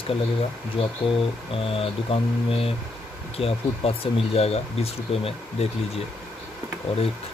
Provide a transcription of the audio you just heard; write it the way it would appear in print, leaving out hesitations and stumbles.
का लगेगा, जो आपको दुकान में क्या फुटपाथ से मिल जाएगा 20 रुपये में, देख लीजिए। और एक।